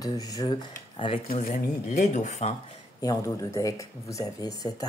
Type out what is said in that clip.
De jeu avec nos amis les dauphins. Et en dos de deck, vous avez cet